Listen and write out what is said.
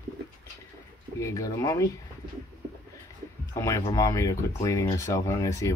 You gonna go to mommy? I'm waiting for mommy to quit cleaning herself, and I'm gonna see if